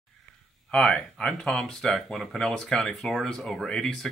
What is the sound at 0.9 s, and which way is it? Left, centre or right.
Speech, centre.